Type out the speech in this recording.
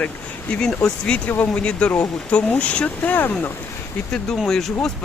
І він освітлював мені дорогу, тому що темно. І ти думаєш, Господи,